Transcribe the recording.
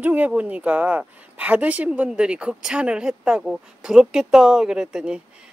나중에 보니까 받으신 분들이 극찬을 했다고 부럽겠다 그랬더니.